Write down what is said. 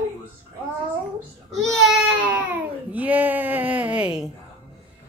Oh, yay! Yay!